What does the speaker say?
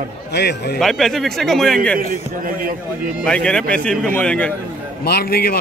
भाई पैसे फिक्स से कम हो जाएंगे। भाई कह रहे हैं पैसे भी कम हो जाएंगे। मार देंगे।